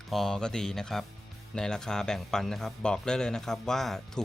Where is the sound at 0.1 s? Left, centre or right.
Centre.